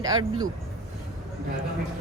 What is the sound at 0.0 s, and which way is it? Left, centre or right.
Speech, centre.